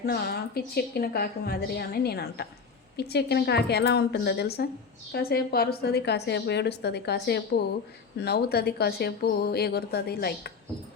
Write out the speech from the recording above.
పిచ్చెక్కిన కాకి మాదిరి అని నేను అంట. పిచ్చెక్కిన కాకి ఎలా ఉంటుందో తెలుసా? కాసేపు అరుస్తుంది, కాసేపు ఏడుస్తుంది, కాసేపు నవ్వుతుంది, కాసేపు ఎగురుతుంది. లైక్.